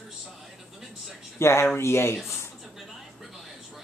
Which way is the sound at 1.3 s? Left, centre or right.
Left.